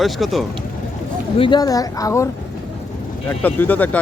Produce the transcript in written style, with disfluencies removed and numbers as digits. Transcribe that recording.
বয়স কত? দুই দাঁত আগর। একটা দুই দাঁত, একটা।